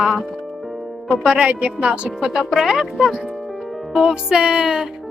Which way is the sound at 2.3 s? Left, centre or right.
Centre.